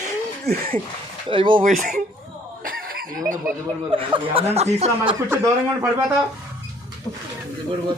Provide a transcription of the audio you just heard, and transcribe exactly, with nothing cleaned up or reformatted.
అయిపోయి. ఎవరన్నా తీసుకురా, మళ్ళీ కూర్చో, దూరంగా ఉండి పడిపోతావు.